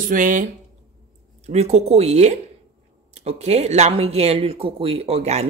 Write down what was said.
Bezwen lwil kokoye, ok, la mwen gen lwil kokoye òganik.